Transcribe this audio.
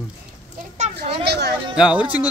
일단 가운데가 아닌 야, 우리 친구.